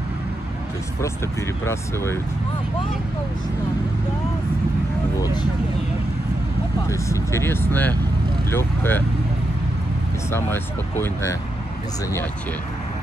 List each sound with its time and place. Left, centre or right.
1.6 s speech: centre
5.2 s speech: centre
6.9 s speech: centre
10.3 s speech: centre